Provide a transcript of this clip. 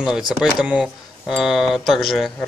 Поэтому также.